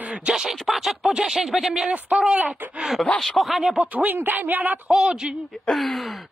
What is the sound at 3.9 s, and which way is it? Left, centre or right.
Speech, right.